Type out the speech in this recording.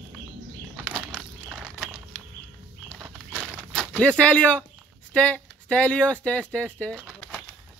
Leo, stay, Leo, stay, stay, Leo, stay, stay, stay.